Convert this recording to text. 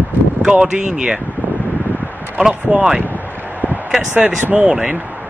Gardenia, an off-white. Gets there this morning.